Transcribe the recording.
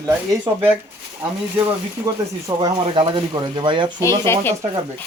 এই সব ব্যাগ আমি যেভাবে বিক্রি করতেছি সবাই আমার গালাগালি করে যে ভাই 1650 টাকার ব্যাগ।